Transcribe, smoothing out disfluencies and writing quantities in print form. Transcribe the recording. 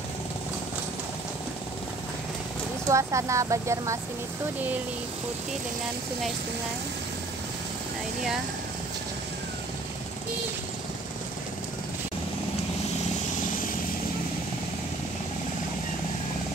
Jadi suasana Banjarmasin itu diliputi dengan sungai-sungai. Nah, ini ya.